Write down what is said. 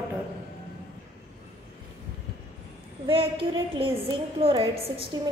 Weigh accurately zinc chloride 60